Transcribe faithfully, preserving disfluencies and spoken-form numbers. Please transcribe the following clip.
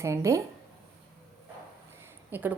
ఇక్కడ.